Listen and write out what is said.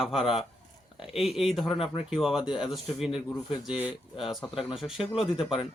নাভারা, এই ধরনের আপনার কেউ আবার অ্যাজোস্টেভিনের গ্রুপের যে ছত্রাকনাশক সেগুলো দিতে পারেন।